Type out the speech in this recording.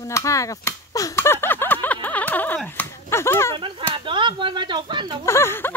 คุณภาพกับ มันขาดดอก มันมาเจ้าฟันดอก